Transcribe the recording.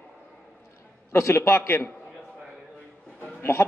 রসুল পাকের।